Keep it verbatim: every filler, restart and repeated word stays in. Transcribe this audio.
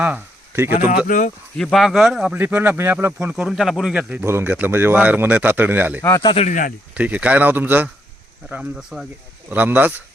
हा. ठीक आहे. तुमचं आणि आपलं हे बांगर आपलं रिपेअरला म्हणजे आपला फोन करून त्याला बोलून घेतलं. बोलून घेतलं म्हणजे वायर म्हणे तातडीने आले. हा, तातडीने आली. ठीक आहे. काय नाव तुमचं? रामदास वाघे. रामदास.